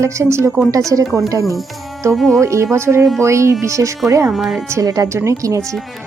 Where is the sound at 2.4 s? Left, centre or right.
Right.